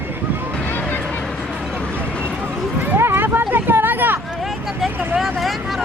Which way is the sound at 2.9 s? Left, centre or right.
Right.